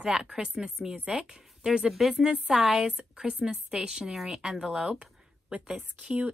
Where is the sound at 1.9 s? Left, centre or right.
Centre.